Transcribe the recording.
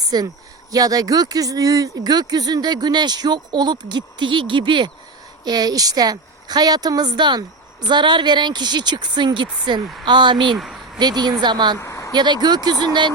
Ya da gökyüzünde güneş yok olup gittiği gibi işte hayatımızdan zarar veren kişi çıksın gitsin. Amin dediğin zaman ya da gökyüzünden.